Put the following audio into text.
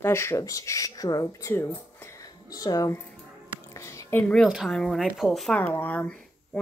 That strobes strobe too. So, in real time, when I pull a fire alarm,